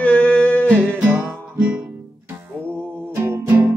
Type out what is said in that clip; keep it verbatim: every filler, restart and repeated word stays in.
Como.